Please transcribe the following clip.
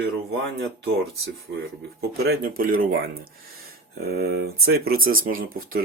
Полірування торців виробів. Попереднє полірування. Цей процес можна повторити.